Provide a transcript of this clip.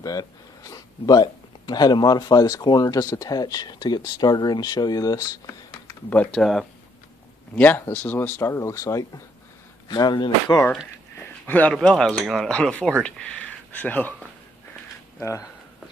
Bad. But I had to modify this corner just a touch to get the starter in to show you this. But yeah, this is what a starter looks like mounted in a car without a bell housing on it on a Ford. So.